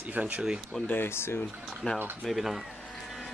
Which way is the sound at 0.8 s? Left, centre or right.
Left.